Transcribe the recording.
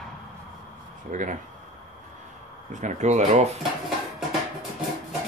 So we're just gonna cool that off.